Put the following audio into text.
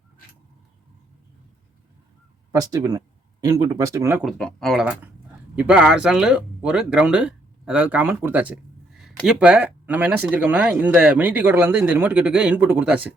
First பின்னு input first பின்னில் கொடுத்துட்டோம், அவ்வளோதான். இப்போ 6 சேனலு ஒரு கிரவுண்டு, அதாவது காமன் கொடுத்தாச்சு. இப்போ நம்ம என்ன செஞ்சுருக்கோம்னா, இந்த மினி டிகோடர்லேருந்து இந்த ரிமோட் கிட்டுக்கு இன்புட் கொடுத்தாச்சு.